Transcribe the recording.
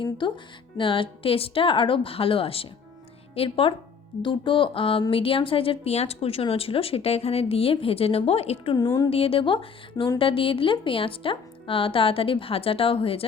কিন্তু টেস্টটা আরও ভালো আসে। এরপর দুটো মিডিয়াম সাইজের পেঁয়াজ কুচোনো ছিল, সেটা এখানে দিয়ে ভেজে নেব। একটু নুন দিয়ে দেব। নুনটা দিয়ে দিলে পেঁয়াজটা তাড়াতাড়ি ভাজাটাও হয়ে যায়।